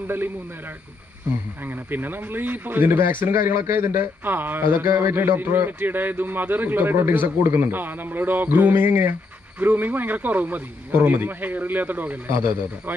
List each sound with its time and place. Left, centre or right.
0.0 s a man's voice: right
1.9 s a man's voice: right
12.3 s a man's voice: right